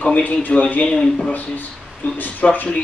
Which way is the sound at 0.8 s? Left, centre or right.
Centre.